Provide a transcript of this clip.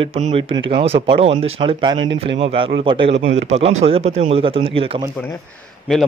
Wait பண்ணிட்டு இருக்காங்க. So படம் வந்துச்சுனாலே பேன் இண்டியன் ஃபிலிமாக வேற ஒரு பட்டை கிளப்பும் எதிர்பார்க்கலாம். ஸோ இதை பற்றி உங்களுக்கு அது வந்து கீழே கமெண்ட் பண்ணுங்கள். மேலும்.